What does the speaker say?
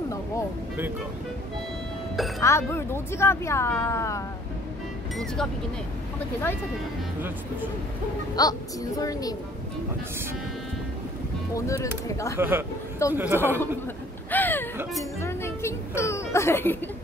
나봐. 그니까. 아, 뭘 노지갑이야. 노지갑이긴 해. 근데 계좌이체 되잖아. 계좌이체 되지. 아, 진솔님. 아씨. 오늘은 제가 점점 진솔님 킹투.